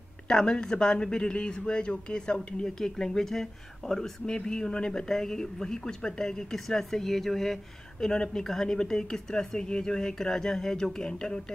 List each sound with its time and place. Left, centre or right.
0.3 s speech: centre
4.3 s speech: centre
8.1 s speech: centre